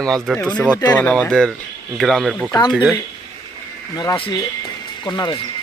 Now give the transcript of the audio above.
মাছ ধরতেছে বর্তমান আমাদের গ্রামের পুকুর থেকে। রাশি কন্যা রাশি।